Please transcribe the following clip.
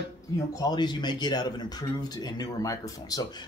Qualities you may get out of an improved and newer microphone. So